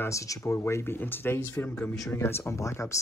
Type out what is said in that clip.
Guys, it's your boy Wavy. In today's video, I'm going to be showing you guys on Black Ops.